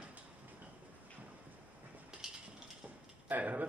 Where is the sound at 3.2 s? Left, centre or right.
Right.